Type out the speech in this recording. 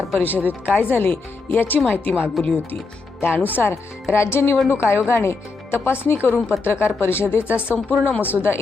परिषदेत काय झाले याची माहिती मागवली होती. त्यानुसार राज्य निवडणूक आयोगाने तपासणी करून पत्रकार परिषदेचा संपूर्ण मसुदा.